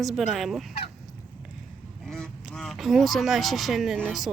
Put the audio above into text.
Збираємо. Гуси наші ще не несуть.